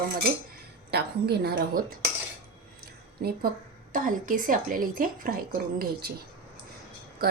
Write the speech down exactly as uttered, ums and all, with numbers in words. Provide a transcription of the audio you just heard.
मध्ये टाकून घेणार आहोत आणि फक्त हलकेसे आपल्याला इथे फ्राय करून घ्यायचे.